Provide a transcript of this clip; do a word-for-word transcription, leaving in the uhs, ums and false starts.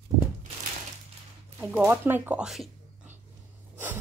I got my coffee.